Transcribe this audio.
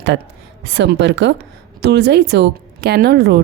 संपर्क: तुळजाई चौक, canal road.